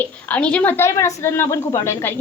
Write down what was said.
आणि जे म्हातारे पण असतात त्यांना पण खूप आवडेल, कारण.